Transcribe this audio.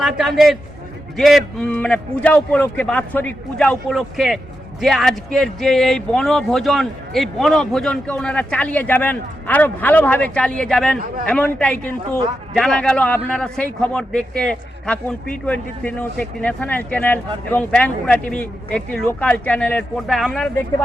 কালাচাঁদের যে মানে পূজা উপলক্ষে, বাৎসরিক পূজা উপলক্ষে যে আজকের যে এই বনভোজন, এই বনভোজনকে ওনারা চালিয়ে যাবেন, আরও ভালোভাবে চালিয়ে যাবেন, এমনটাই কিন্তু জানা গেল। আপনারা সেই খবর দেখতে থাকুন P23 news একটি ন্যাশনাল চ্যানেল এবং বাঁকুড়া টিভি একটি লোকাল চ্যানেলের পর্দায় আপনারা দেখতে।